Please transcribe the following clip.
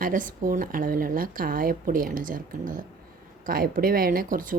അര സ്പൂൺ അളവിലുള്ള കായപ്പൊടിയാണ് ചേർക്കേണ്ടത്. കായപ്പൊടി വേണേൽ കുറച്ച്.